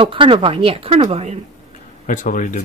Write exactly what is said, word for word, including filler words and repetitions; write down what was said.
Oh, Carnivine. Yeah, Carnivine. I totally did.